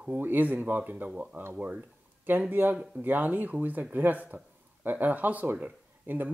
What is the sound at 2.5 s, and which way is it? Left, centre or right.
Speech, right.